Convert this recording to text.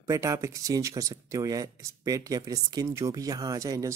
पेट आप एक्सचेंज कर सकते हो, या पेट या फिर स्किन जो भी यहाँ आ जाए इंडियन।